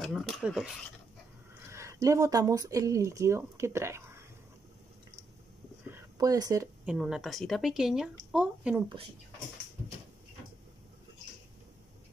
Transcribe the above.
Los dedos. Le botamos el líquido que trae. Puede ser en una tacita pequeña o en un pocillo.